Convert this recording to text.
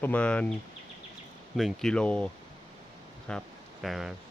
ประมาณ 1 กิโล ครับ แต่